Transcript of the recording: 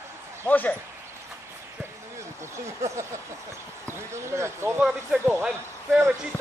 Može. To mora biti sve gol, ajmo. Sve ove čiste.